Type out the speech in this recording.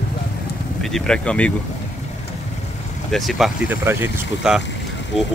Pedir para que o amigo desse partida para a gente escutar o